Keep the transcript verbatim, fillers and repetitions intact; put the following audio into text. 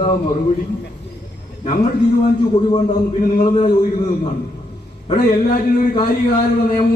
മറുപടി? ഞങ്ങൾ തീരുമാനിച്ചു കൊടി വേണ്ടെന്ന്, പിന്നെ നിങ്ങളെന്തിനാ ചോദിക്കുന്നത് എന്നാണ്. എടാ, എല്ലാറ്റിനും ഒരു കാര്യകാരണ നിയമം.